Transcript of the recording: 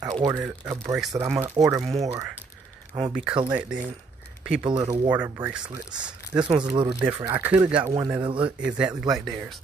I ordered a bracelet. I'm going to order more. I'm going to be collecting People of the Water bracelets. This one's a little different. I could have got one that looked exactly like theirs.